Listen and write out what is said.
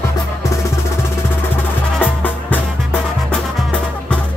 (no speech)